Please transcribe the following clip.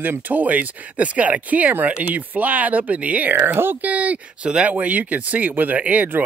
Them toys that's got a camera and you fly it up in the air, okay? So that way you can see it with an Android.